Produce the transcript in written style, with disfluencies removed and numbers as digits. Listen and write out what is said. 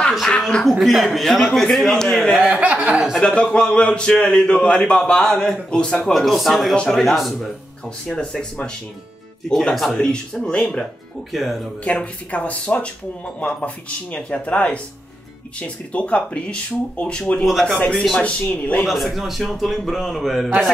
Chegando com o kibe. Kibe com cremelinho, né? Ainda tô com o El Chan ali do Alibaba, né? Pô, sabe qual eu gostava que eu achava irado? Isso, velho. Calcinha da Sexy Machine. Ou da Capricho. Você não lembra? Qual que era, velho? Que era o que ficava só, tipo, uma fitinha aqui atrás. E tinha escrito ou Capricho ou tinha o olhinho da Sexy Machine, lembra? Da Sexy Machine eu não tô lembrando, velho.